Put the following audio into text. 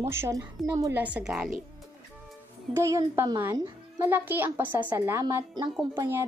Emosyon na mula sa galit. Gayunpaman, malaki ang pasasalamat ng kumpanya.